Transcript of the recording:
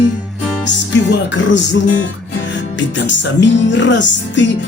Співак розлук, підем самі рости.